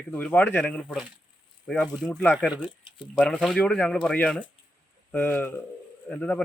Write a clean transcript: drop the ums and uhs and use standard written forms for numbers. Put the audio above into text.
ഒരുപാട് ജനങ്ങൾ ഇവിടെ ആ ബുദ്ധിമുട്ടിലാക്കരുത്. ഭരണസമിതിയോട് ഞങ്ങൾ പറയുകയാണ്, എന്താ.